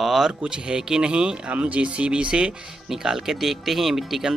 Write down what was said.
और कुछ है कि नहीं, हम जेसीबी से निकाल के देखते हैं मिट्टी के अंदर।